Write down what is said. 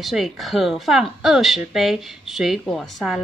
所以可放20杯水果沙拉。